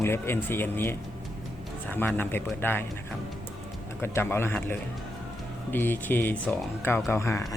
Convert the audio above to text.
เล็บ NCN นี้ สามารถนำไปเปิดได้นะครับ แล้วก็จำเอารหัสเลย DK2995